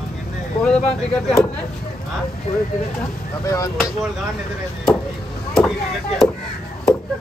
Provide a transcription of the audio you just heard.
කොහෙද බං ක්‍රිකට් ගහන්නේ? ආ? කොහෙද ක්‍රිකට් ගහන්නේ? අපේ වත්තේ. බෝල් ගහන්න එතන මේ ක්‍රිකට් ගහන්න.